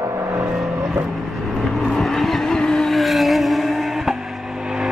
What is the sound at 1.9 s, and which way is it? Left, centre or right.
Vehicle, centre.